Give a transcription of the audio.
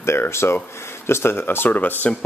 there. So just a sort of a simple